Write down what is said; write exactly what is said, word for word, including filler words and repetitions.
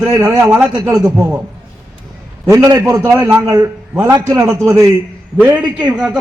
நிறைய வழக்குகளுக்கு போவோம். எங்களை பொறுத்தவரை நாங்கள் வழக்கு நடத்துவதை வேடிக்கை.